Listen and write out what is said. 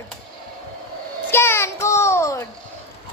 Scan code.